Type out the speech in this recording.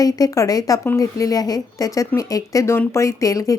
इथे कढई तापून घेतलेली आहे, त्याच्यात मी 1 ते 2 पळी तेल घेतले.